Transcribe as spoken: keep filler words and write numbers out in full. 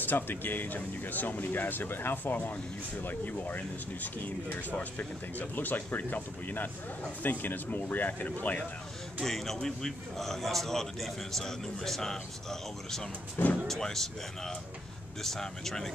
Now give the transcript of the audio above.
It's tough to gauge. I mean, you got so many guys here, but how far along do you feel like you are in this new scheme here as far as picking things up? It looks like pretty comfortable. You're not thinking, it's more reacting and playing now. Yeah, you know, we, we've uh, installed the defense uh, numerous times uh, over the summer, twice, and uh, this time in training.